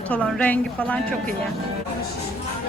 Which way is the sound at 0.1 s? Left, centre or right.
Centre.